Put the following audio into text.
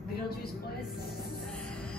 Beetlejuice voice.